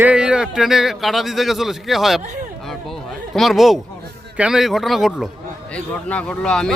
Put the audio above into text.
এই ট্রেনে কাটা দিতে গেছিল, সে কে হয়? আমার বউ হয়। তোমার বউ। কেন এই ঘটনা ঘটলো? এই ঘটনা ঘটলো, আমি।